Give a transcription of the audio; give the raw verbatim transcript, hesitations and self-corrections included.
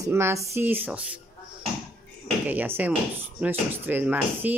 Macizos. Ok, hacemos nuestros tres macizos.